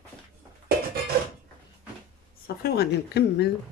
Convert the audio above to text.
صافي وغادي نكمل.